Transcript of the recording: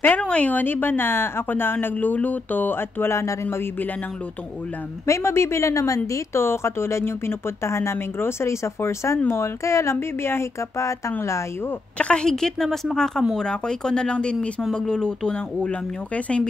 Pero ngayon, iba na, ako na ang nagluluto at wala na rin mabibilan ng lutong ulam. May mabibilan naman dito, katulad yung pinupuntahan namin grocery sa Four Sun Mall, kaya lang bibiyahe ka pa at ang layo. Tsaka higit na mas makakamura kung ikaw na lang din mismo magluluto ng ulam nyo kaysa yung